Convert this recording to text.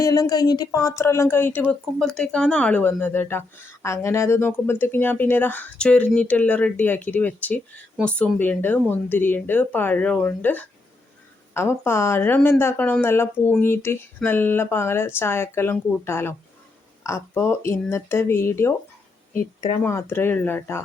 എല്ലാം കഴിഞ്ഞിട്ട് പാത്രമെല്ലാം കഴിഞ്ഞിട്ട് വെക്കുമ്പോഴത്തേക്കാണ് ആൾ വന്നത് കേട്ടോ. അങ്ങനെ അത് നോക്കുമ്പോഴത്തേക്ക് ഞാൻ പിന്നെ ഇതാ ചൊരിഞ്ഞിട്ടെല്ലാം റെഡിയാക്കിയിട്ട് വെച്ച്. മുസുമ്പിയുണ്ട്, മുന്തിരിയുണ്ട്, പഴമുണ്ട്. അപ്പോൾ പഴം എന്താക്കണം, നല്ല പൂങ്ങിയിട്ട് നല്ല പാല ചായക്കെല്ലാം കൂട്ടാലോ. അപ്പോൾ ഇന്നത്തെ വീഡിയോ ഇത്ര മാത്രമേ ഉള്ളൂ കേട്ടോ.